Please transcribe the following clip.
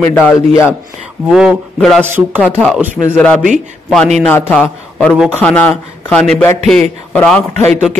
में डाल दिया। वो घड़ा सूखा था, उसमें जरा भी पानी ना था। और वो खाना खाने बैठे और आंख उठाई तो।